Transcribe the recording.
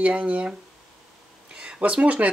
Возможно,